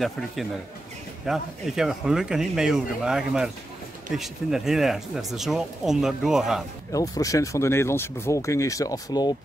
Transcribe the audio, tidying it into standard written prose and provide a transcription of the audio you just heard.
Dat voor de kinderen. Ja, ik heb er gelukkig niet mee hoeven te maken, maar ik vind het heel erg dat ze zo onder doorgaan. 11% van de Nederlandse bevolking is de afgelopen